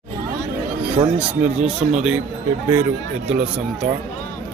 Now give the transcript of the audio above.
Friends, మీరు చూస్తున్నది పెబ్బేరు ఎద్దుల సంత.